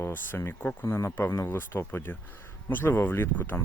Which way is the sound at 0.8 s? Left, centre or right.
Left.